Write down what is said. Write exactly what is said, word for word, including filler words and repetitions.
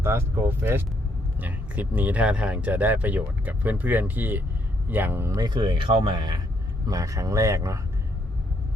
Lotus Go Fresh นะคลิปนี้ท่าทางจะได้ประโยชน์กับเพื่อนๆที่ยังไม่เคยเข้ามา มาครั้งแรกเนาะ